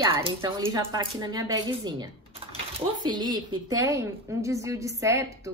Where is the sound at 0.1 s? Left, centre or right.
Centre.